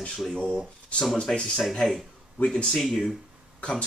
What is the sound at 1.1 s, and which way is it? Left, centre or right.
Speech, left.